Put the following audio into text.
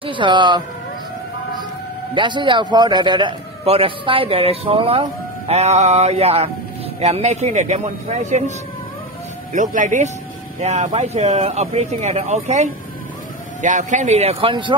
That is for the style the solar. Yeah, making the demonstrations look like this. Yeah, by operating at okay. Yeah, can be the control.